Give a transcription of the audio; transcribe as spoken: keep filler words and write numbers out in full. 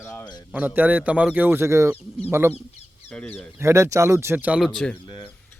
આવે. અને અત્યારે તમારું કેવું છે કે મતલબ ચડી જાય. હેડેજ ચાલુ જ છે, ચાલુ જ છે. એટલે.